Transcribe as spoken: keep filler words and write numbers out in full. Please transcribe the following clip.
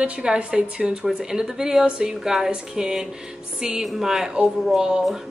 That you guys stay tuned towards the end of the video so you guys can see my overall